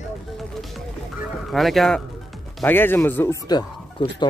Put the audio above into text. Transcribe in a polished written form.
Mana aka bagajimizni usti ko'rsata.